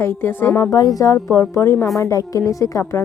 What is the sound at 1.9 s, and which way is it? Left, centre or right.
Speech, left.